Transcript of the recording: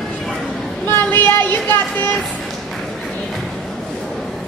Come on, Leah, you got this.